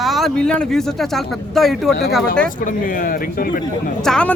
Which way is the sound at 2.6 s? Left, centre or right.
Left.